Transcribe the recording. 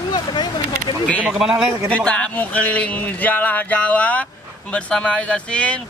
Kita mau kemana, Le? Kita mau keliling Jawa bersama Gasin.